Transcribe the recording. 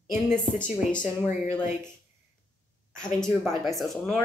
In this situation where you're like having to abide by social norms.